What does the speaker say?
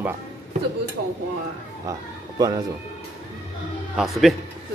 吧。这不是葱花啊。啊，不然那什么？好，随便。